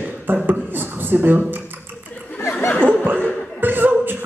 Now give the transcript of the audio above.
Tak blízko jsi byl. Úplně blízoučko.